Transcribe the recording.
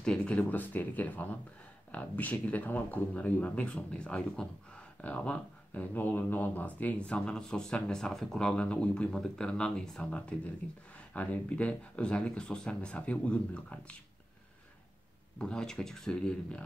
Tehlikeli, burası tehlikeli falan. Bir şekilde tamam, kurumlara güvenmek zorundayız, ayrı konu. Ama ne olur ne olmaz diye insanların sosyal mesafe kurallarına uyup uymadıklarından da insanlar tedirgin. Yani bir de özellikle sosyal mesafeye uyulmuyor kardeşim. Bunu açık açık söyleyelim ya.